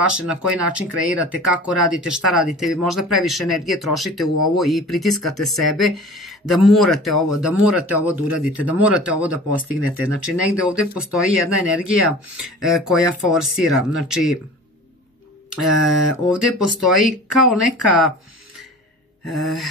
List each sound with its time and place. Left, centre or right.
0.3 s speech: centre
15.6 s speech: centre
19.2 s speech: centre